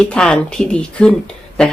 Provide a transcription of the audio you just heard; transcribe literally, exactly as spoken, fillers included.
ทิศทางที่ดีขึ้นนะคะ